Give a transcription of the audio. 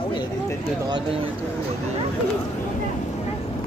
Ah oui, il y a des têtes de dragons et tout. Il y a des.